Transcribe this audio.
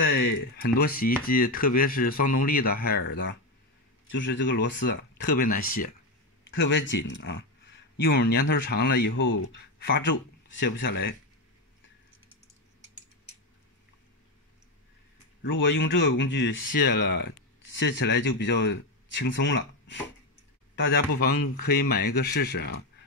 在很多洗衣机，特别是双动力的、海尔的，就是这个螺丝特别难卸，特别紧啊，用年头长了以后发皱，卸不下来。如果用这个工具卸了，卸起来就比较轻松了。大家不妨可以买一个试试啊。